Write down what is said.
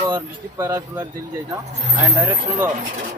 District fire officer గారికి తెలియజేసాం. ఆయన డైరెక్షన్లో.